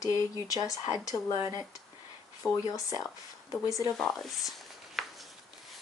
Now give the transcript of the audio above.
Dear, you just had to learn it for yourself. The Wizard of Oz.